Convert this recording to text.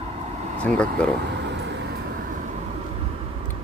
생각대로.